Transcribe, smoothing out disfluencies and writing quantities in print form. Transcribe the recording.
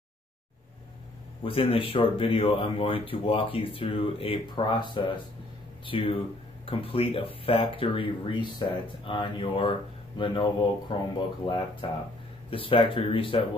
Within this short video, I'm going to walk you through a process to complete a factory reset on your Lenovo Chromebook laptop. This factory reset will